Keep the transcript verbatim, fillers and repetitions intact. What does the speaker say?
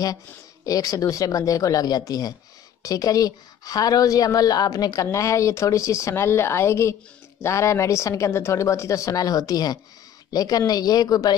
है, एक से दूसरे बंदे को लग जाती है। ठीक है जी, हर रोज़ ये अमल आपने करना है। ये थोड़ी सी स्मेल आएगी, ज़ाहिर है मेडिसिन के अंदर थोड़ी बहुत ही तो स्मेल होती है, लेकिन ये कोई।